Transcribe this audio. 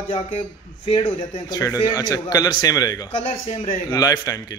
जाके फेड हो जाते हैं कलर। अच्छा, कलर सेम रहेगा, कलर सेम रहेगा लाइफ टाइम के।